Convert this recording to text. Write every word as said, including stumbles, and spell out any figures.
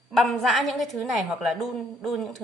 Băm giã những cái thứ này hoặc là đun đun những thứ.